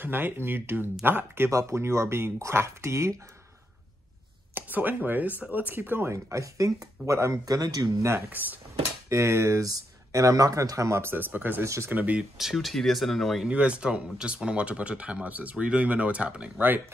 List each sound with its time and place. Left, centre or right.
0.0 s speech: right
1.5 s speech: right
4.6 s speech: right
6.1 s speech: right
8.3 s speech: right
9.1 s speech: right
9.6 s speech: right
11.1 s speech: right
11.6 s speech: right
11.9 s speech: right
12.2 s speech: centre
13.5 s speech: centre